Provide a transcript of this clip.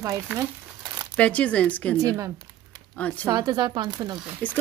White में patches हैं इसके अंदर। जी मैम। अच्छा, 7590। इसका।